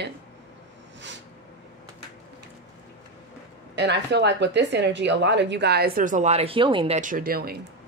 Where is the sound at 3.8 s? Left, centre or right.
Right.